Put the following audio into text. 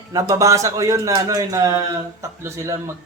Nababasa ko yun na ano eh, na tatlo sila.